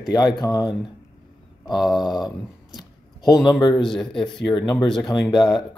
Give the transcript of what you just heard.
The icon, whole numbers, if your numbers are coming back.